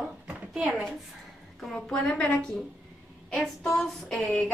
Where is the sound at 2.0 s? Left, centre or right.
Centre.